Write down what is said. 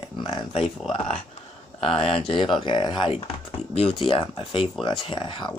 唔係飛虎啊！啊，印住呢個嘅泰連標誌啊，同埋飛虎嘅車喺後。